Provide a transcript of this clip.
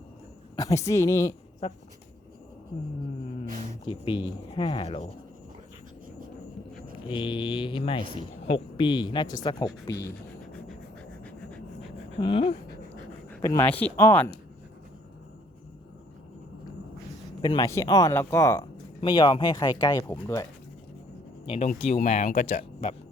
ไอซี่นี่สัก กี่ปี5เหรอ เอ๊ะไม่สิ6 ปี น่าจะสัก6 ปี เป็นหมาขี้อ้อน เป็นหมาขี้อ้อนแล้วก็ไม่ยอมให้ใครใกล้ผมด้วย อย่างดงกิวมามันก็จะแบบ